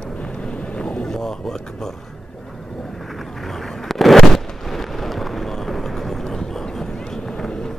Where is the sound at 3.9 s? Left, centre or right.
Centre.